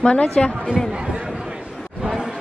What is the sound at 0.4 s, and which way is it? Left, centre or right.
Speech, left.